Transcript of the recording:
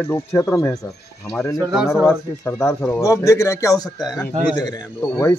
डूब क्षेत्र में है सर, हमारे लिए पुनर्वास की सरदार सरोवर वो हम देख रहे हैं क्या हो सकता है ना, वो देख रहे हैं हम तो वही।